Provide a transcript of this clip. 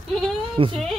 Sí.